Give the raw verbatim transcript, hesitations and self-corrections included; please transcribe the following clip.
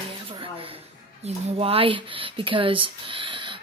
Ever. You know why? Because.